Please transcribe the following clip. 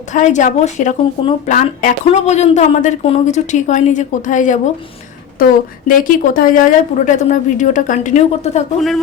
কোথায় যাব সেরকম কোনো প্ল্যান এখনও পর্যন্ত আমাদের কোনো কিছু ঠিক হয়নি যে কোথায় যাব। তো দেখি কোথায় যাওয়া যায়, পুরোটা তোমরা ভিডিওটা কন্টিনিউ করতে থাকো। ফোনের।